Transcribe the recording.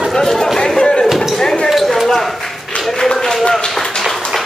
Main গেটে জানলাম, main গেটে জানলাম।